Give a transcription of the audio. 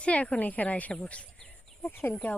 এখন এখানে এসে পড়ছে। দেখছেন কি?